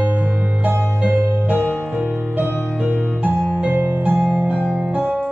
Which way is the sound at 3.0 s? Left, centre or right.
Right.